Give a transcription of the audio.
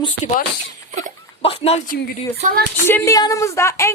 Musti var. Bak ne biçim gülüyor. Şimdi yanımızda en